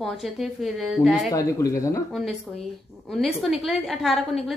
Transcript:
पहुंचे थे। फिर 19 तारीख को निकले थे ना? 19 को ही, 19 को निकले, 18 को निकले।